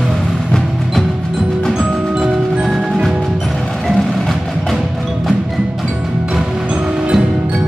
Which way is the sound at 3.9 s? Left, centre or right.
Centre.